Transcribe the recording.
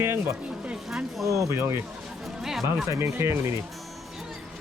ข้งบ่ โอ้พี่น้องเอ้ย บางใส่แมงแข้งนี่นี่